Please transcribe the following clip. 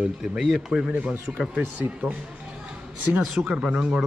El tema. Y después viene con su cafecito, sin azúcar para no engordar.